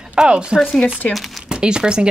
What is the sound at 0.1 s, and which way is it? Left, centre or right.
Speech, right.